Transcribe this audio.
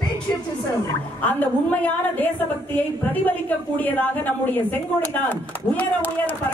Patriotism. அந்த உண்மையான தேசபக்தியை பிரதிபலிக்கக்கூடியதாக நம்முடைய செங்கொடிதான் உயர உயர.